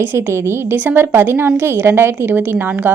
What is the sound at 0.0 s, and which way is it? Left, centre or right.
A woman's voice, right.